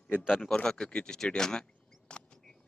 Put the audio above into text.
ये दनकौर का cricket stadium है।